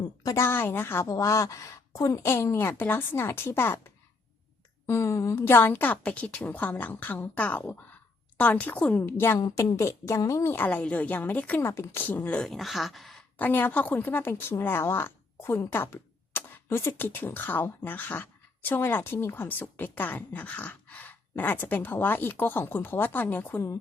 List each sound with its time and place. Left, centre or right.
0.3 s speech: left
1.0 s speech: left
5.4 s speech: left
9.0 s speech: left
9.4 s a woman's voice: left
9.7 s speech: left
10.7 s speech: centre
11.6 s speech: left
12.0 s speech: centre
12.4 s speech: centre
13.4 s speech: left